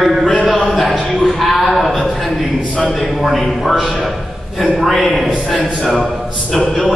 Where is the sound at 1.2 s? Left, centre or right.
Centre.